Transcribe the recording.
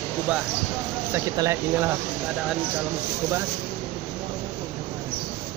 Quba. Bisa kita lihat inilah keadaan dalam Masjid Quba.